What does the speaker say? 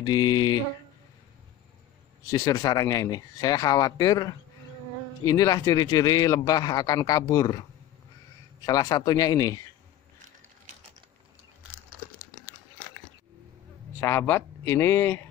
Di sisir sarangnya ini. Saya khawatir inilah ciri-ciri lebah akan kabur. Salah satunya ini. Sahabat, ini.